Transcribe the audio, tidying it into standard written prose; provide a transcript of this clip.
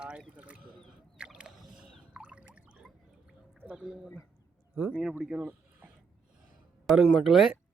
மீன் பிடிக்கணும். பாருங்க மக்களே.